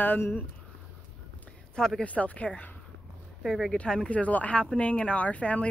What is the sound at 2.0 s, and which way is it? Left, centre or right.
Speech, left.